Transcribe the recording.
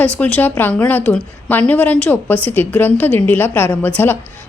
हायस्कूलच्या प्रांगणातून मान्यवरांच्या उपस्थितीत ग्रंथदिंडीला प्रारंभ झाला.